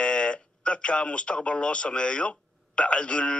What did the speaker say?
Dadka mustaqbal loo sameeyo bacdul.